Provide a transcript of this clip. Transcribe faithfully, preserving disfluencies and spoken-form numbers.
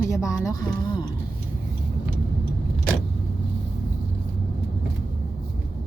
พยาบาลแล้วค่ะ